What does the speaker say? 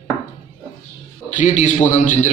3 teaspoon हम ginger.